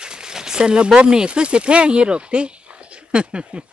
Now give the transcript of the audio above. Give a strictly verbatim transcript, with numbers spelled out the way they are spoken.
สันระบบนี่คือสิแพงอยู่ดอกติ